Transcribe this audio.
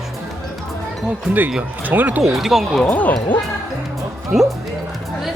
아, 근데 야, 정현이 또 어디 간 거야? 어? 어?